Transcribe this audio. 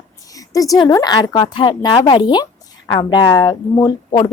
তো চলুন আর কথা না বাড়িয়ে আমরা মূল পর্বে।